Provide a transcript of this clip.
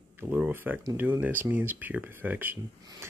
The literal effect in doing this means pure perfection.